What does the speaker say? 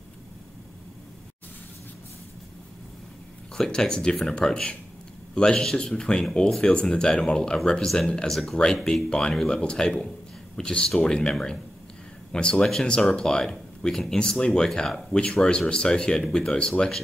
Qlik takes a different approach. Relationships between all fields in the data model are represented as a great big binary level table, which is stored in memory. When selections are applied, we can instantly work out which rows are associated with those selections.